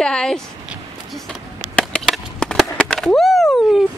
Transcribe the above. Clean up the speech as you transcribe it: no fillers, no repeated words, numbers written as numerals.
Guys. Just. Woo!